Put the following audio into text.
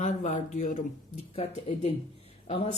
Var diyorum. Dikkat edin. Ama